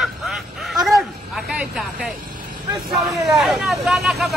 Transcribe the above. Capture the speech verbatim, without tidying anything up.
A kɛra di? A ka ɲi ta, a ka ɲi. Fi sabililayi. A y'a to Ala kama.